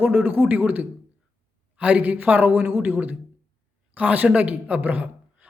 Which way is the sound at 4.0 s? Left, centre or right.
Right.